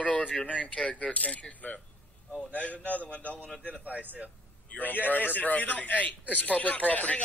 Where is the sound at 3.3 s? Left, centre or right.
Left.